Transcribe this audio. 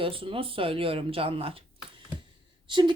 Biliyorsunuz, söylüyorum canlar. Şimdi.